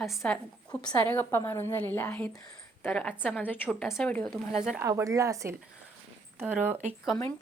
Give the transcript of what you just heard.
खूप साऱ्या गप्पा मारून झालेल्या आहेत. तर आजचा माझा छोटासा व्हिडिओ तुम्हाला जर आवडला असेल तर एक कमेंट.